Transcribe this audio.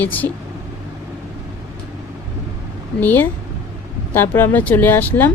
নিয়েছি, নিয়ে তারপর আমরা চলে আসলাম।